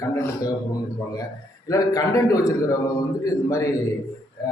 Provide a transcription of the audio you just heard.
Content தேவைப்படும்னு இருப்பாங்க. இல்லாட்டி content வச்சுருக்கிறவங்க வந்துட்டு இந்த மாதிரி.